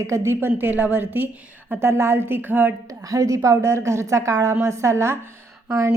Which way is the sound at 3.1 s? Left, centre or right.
Right.